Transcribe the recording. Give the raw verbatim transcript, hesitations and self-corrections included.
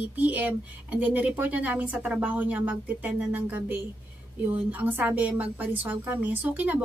P M. And then, nireport na namin sa trabaho niya, magti ten na ng gabi. Yun, ang sabi, magpa-resolve kami. So, kinabukasan